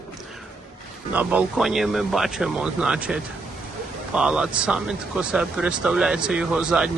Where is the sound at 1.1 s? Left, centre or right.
Centre.